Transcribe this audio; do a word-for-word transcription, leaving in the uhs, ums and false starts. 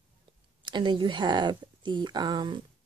And then you have the um,